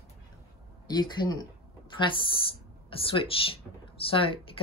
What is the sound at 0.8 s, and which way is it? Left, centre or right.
Speech, centre.